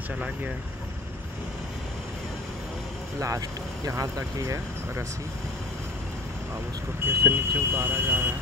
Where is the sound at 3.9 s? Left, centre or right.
Right.